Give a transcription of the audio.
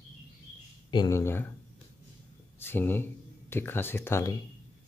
Ininya sini dikasih tali.